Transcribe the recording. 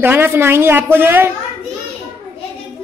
गाना सुनाएंगे आपको ये।